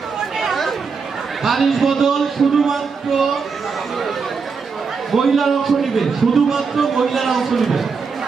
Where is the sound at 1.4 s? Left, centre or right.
Centre.